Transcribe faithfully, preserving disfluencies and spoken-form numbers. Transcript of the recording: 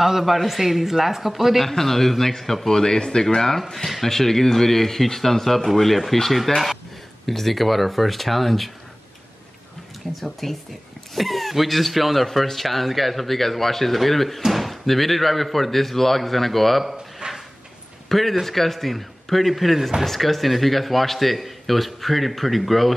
I was about to say these last couple of days. I don't know, these next couple of days, stick around. Make sure to give this video a huge thumbs up. We really appreciate that. What did you think about our first challenge? I can still taste it. We just filmed our first challenge, guys. Hope you guys watch this. The video, the video right before this vlog is gonna go up. Pretty disgusting. Pretty, pretty disgusting. If you guys watched it, it was pretty, pretty gross.